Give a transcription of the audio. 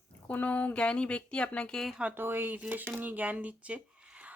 কোনো জ্ঞানী ব্যক্তি আপনাকে হয়তো এই রিলেশন নিয়ে জ্ঞান দিচ্ছে।